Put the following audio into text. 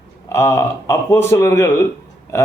அப்போஸ்தலர்கள்.